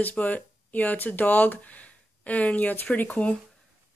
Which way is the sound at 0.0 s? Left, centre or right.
Left.